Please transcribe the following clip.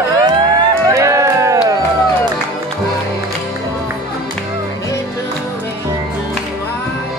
Yeah.